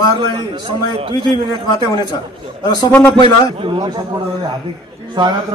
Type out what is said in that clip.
उहाँहरूलाई समय 2-2 मिनट मात्रै हुनेछ र सबभन्दा पहिला सम्पूर्णलाई हार्दिक स्वागत।